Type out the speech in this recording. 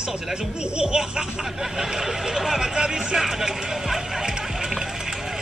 笑起来是呜呼哗哈哈，我都怕把嘉宾吓着。